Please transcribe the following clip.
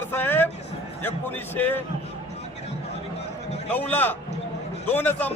साहेब, 1909ला दोनच.